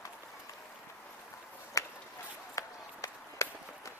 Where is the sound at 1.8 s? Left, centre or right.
Left.